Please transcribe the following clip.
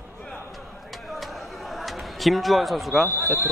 김주원 선수가 세트로.